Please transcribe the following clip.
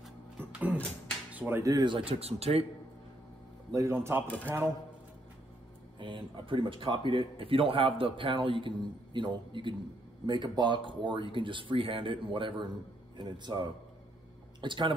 So what I did is I took some tape, laid it on top of the panel, and I pretty much copied it. If you don't have the panel, you can make a buck, or you can just freehand it and whatever, and it's kind of